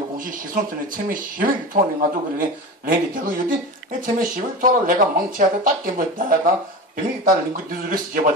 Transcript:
དགོངས་གཞི་གཞིར་བཟུང་བྱས་ནས་འཚེ་མེད་ཞི་བའི་ཐོག་ནས་ང་ཚོ་གི་ལན་དེ་རྒྱག་གི་ཡོད་དེ། འཚེ་མེད་ཞི་བའི་ཐོག་ལ་ལས་ཀ་མང་ཆེ་བ་དེ་ད་སྐད་འབོད་རྒྱག་ཡ་དང་དེ་ནས་ད་ལས་འགུལ་འདི་ཚོ་རིགས་སུ་བྱེད་པ།